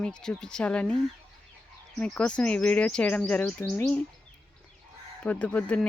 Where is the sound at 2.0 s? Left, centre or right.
Centre.